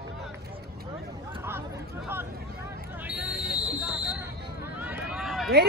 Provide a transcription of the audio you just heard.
Way